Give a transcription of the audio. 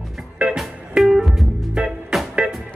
(no speech)